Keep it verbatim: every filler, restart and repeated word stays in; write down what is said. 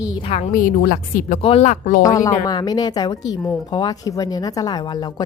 มีทั้งเมนูหลักสิบแล้วก็หลักร้อยเลยนะ ตอนเรามาไม่แน่ใจว่ากี่โมง เพราะว่าคลิปวันนี้น่าจะหลายวันแล้วกว่า